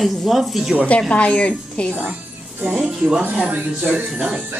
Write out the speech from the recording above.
I love the York. They're by your table. Thank you. I'm having dessert tonight.